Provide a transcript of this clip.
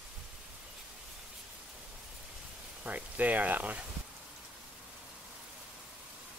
Right there, that one.